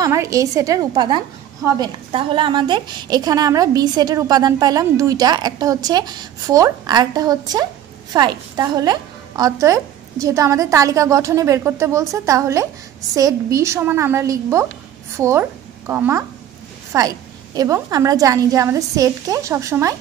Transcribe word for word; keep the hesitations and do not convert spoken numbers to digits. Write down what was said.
আমার এই সেটের উপাদান হবে না। তাহলে আমাদের এখানে আমরা বি সেটের উপাদান পাইলাম দুইটা, একটা হচ্ছে ফোর আর একটা হচ্ছে ফাইভ। তাহলে অতএব যেহেতু আমাদের তালিকা গঠনে বের করতে বলছে, তাহলে সেট বি সমান আমরা লিখব ফোর কমা ফাইভ, এবং আমরা জানি যে আমাদের সেটকে সবসময়।